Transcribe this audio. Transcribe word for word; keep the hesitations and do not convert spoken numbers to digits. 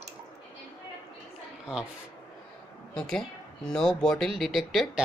Off. Okay, no bottle detected.